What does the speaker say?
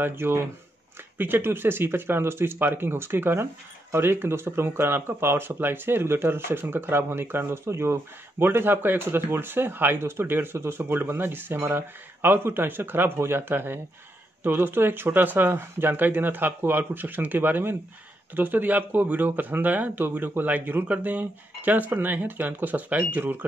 जो picture tube से seepage कारण दोस्तों स्पार्किंग है उसके कारण, और एक दोस्तों प्रमुख कारण आपका पावर सप्लाई से रेगुलेटर सेक्शन का खराब होने के कारण दोस्तों जो वोल्टेज आपका 110 वोल्ट से हाई दोस्तों 150-200 वोल्ट बनना, जिससे हमारा आउटपुट ट्रांजिस्टर खराब हो जाता है। तो दोस्तों एक छोटा सा जानकारी देना था आपको आउटपुट सेक्शन के बारे में। तो दोस्तों यदि आपको वीडियो पसंद आया तो वीडियो को लाइक जरूर कर दें, चैनल पर नए हैं तो चैनल को सब्सक्राइब जरूर कर।